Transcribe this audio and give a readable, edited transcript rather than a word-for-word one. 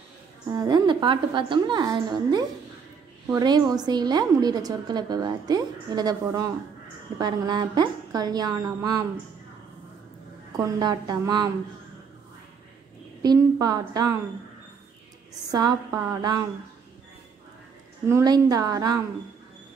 அதாவது இந்த பாட்டு பார்த்தோம்ல, அதில் வந்து ஒரே ஓசையில் முடிகிற சொற்களை இப்போ பார்த்து எழுத போகிறோம். இது பாருங்களேன். இப்போ கல்யாணமாம், கொண்டாட்டமாம், பின்பாட்டாம், சாப்பாடாம், நுழைந்தாராம்.